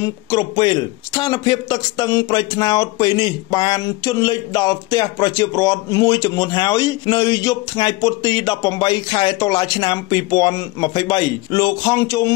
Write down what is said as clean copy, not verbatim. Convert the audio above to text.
គ្រប់ពេល។ ស្ថានភាពទឹកស្ទឹងព្រែកត្នោតពេលនេះបានជន់លិចដល់ផ្ទះប្រជាពលរដ្ឋមួយចំនួនហើយ នៅយប់ថ្ងៃពុធទី18ខែតុលាឆ្នាំ2023។ លោកហងជុំ។